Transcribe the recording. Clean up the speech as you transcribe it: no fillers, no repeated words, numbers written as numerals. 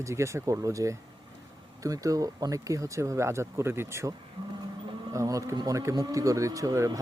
জিজ্ঞাসা করলো যে তুমি তো অনেককেই হচ্ছে এভাবে আজাদ করে দিচ্ছ, অনেককে মুক্তি করে দিচ্ছ।